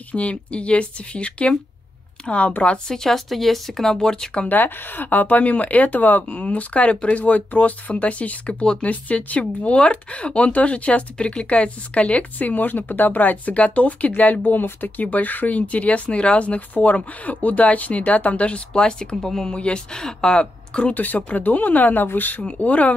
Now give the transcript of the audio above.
К ней есть фишки. Братцы часто есть к наборчикам, да. Помимо этого, Мускари производит просто фантастической плотности чипборд. Он тоже часто перекликается с коллекцией, можно подобрать заготовки для альбомов, такие большие, интересные, разных форм, удачные, да, там даже с пластиком, по-моему, есть. Круто все продумано на высшем уровне.